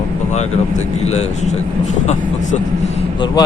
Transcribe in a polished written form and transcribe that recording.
Bo nagram te gile jeszcze, kurwa. Normalnie.